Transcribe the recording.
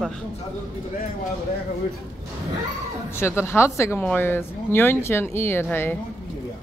Soms hat het de regen water regen uit. Sjocht der hartstikke moai út. 19 jier, hé. 19 jier, ja.